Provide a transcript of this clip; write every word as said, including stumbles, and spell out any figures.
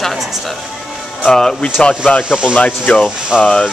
Shots and stuff. Uh, we talked about it a couple nights ago. Uh,